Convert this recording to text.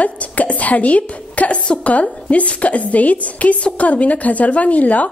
كأس حليب، كأس سكر، نصف كأس زيت، كيس سكر بنكهة الفانيلا.